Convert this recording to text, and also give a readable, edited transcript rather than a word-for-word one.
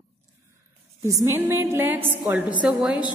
These man-made lakes called reservoirs.